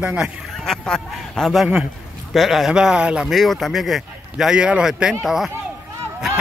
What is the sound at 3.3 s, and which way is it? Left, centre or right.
Speech, centre.